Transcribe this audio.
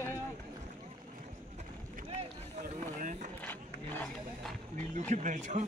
नीलू के बैठो।